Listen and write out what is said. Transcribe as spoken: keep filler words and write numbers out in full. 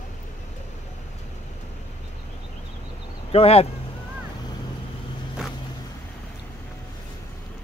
Go ahead.